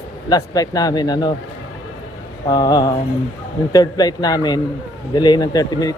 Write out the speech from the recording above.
Last flight namin, ano, yung third flight namin, delay ng 30 minutes.